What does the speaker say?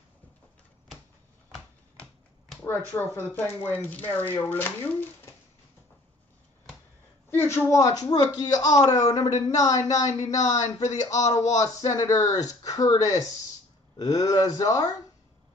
Retro for the Penguins, Mario Lemieux. Future Watch rookie auto, number to 999 for the Ottawa Senators, Curtis Lazar.